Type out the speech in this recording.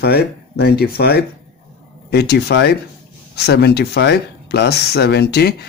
5, 95, 85, 75 plus 70।